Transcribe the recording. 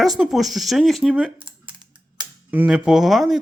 Чесно, по ощущеннях ніби непоганий.